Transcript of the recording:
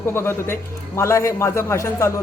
बघत होते. मला हे माझं भाषण चालू.